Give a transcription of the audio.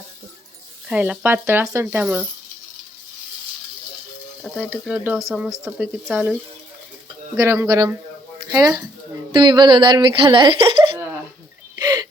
खायला पातळ असतं ना त्यामुळं. आता तिकडं डोसा मस्तपैकी चालू आहे. गरम गरम है ना? तुम्ही बनवणार, मी खाणार.